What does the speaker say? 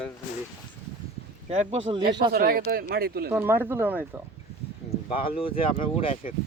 এক বছর লিস আছে। আগে তো মাটি তুলে। তখন মাটি তুলে নাই তো। বালু যে আপনার উড়াইছে।